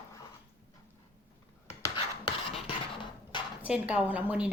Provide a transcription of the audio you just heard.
เช่นเก่าละมื้อนี้.